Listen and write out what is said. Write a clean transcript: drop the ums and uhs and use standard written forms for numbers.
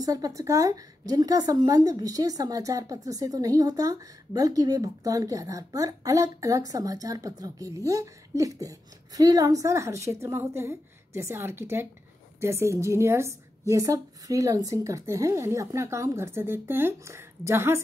पत्रकार जिनका संबंध विशेष समाचार पत्र से तो नहीं होता, बल्कि वे भुगतान के आधार पर अलग अलग समाचार पत्रों के लिए लिखते हैं। फ्रीलांसर हर क्षेत्र में होते हैं, जैसे आर्किटेक्ट, जैसे इंजीनियर्स, ये सब फ्रीलांसिंग करते हैं, यानी अपना काम घर से देखते हैं, जहाँ से।